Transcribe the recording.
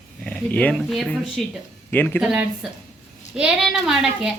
ಏನು? A4 sheet. ಏನಕ್ಕಿದು? Colours ಏನೇನೋ ಮಾಡಕ್ಕೆ.